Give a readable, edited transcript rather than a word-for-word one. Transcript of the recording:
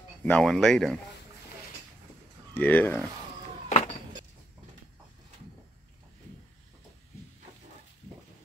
Now and later. Yeah.